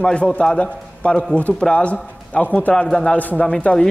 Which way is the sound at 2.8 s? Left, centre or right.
Centre.